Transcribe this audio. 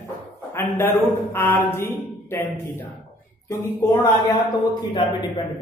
Under root r g tan theta, क्योंकि कोण आ गया तो वो थीटा पे डिपेंड।